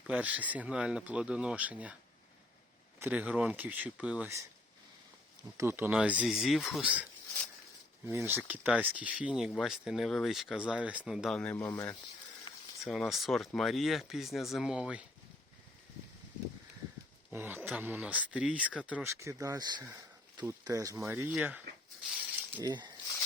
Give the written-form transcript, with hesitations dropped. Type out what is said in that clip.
Перше сигнальне плодоношення. Три гронки вчепилось. Тут у нас зізіфус. Він же китайський фінік, бачите, невеличка зав'язь на даний момент. Це у нас сорт Марія пізньозимовий. О, там у нас трійська трошки далі. Тут теж Марія. І